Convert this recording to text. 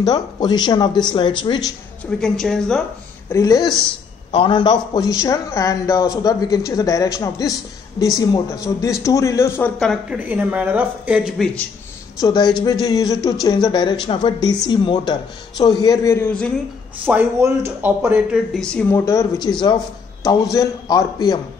The position of this slide switch, so we can change the relays on and off position, and so that we can change the direction of this DC motor. So these two relays are connected in a manner of H bridge. So the H bridge is used to change the direction of a DC motor. So here we are using 5 volt operated DC motor, which is of 1000 RPM.